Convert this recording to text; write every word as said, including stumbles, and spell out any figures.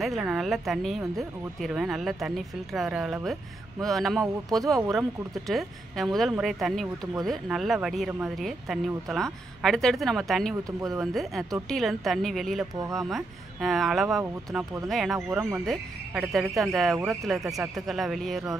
இதில் நான் நல்லா தண்ணியும் வந்து ஊற்றிடுவேன். நல்லா தண்ணி ஃபில்டர் ஆகிற அளவு. நம்ம பொதுவாக உரம் கொடுத்துட்டு முதல் முறை தண்ணி ஊற்றும் போது நல்லா வடிகிற மாதிரியே தண்ணி ஊற்றலாம். அடுத்தடுத்து நம்ம தண்ணி ஊற்றும் போது வந்து தொட்டியிலேருந்து தண்ணி வெளியில் போகாமல் அளவாக ஊற்றினா போதுங்க. ஏன்னா உரம் வந்து அடுத்தடுத்து அந்த உரத்தில் இருக்க சத்துக்கள்லாம் வெளியேறும்.